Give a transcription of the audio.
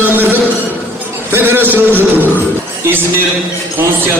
Kazandırdık. Federasyonumuzu kurduk. İzmir Konsiya.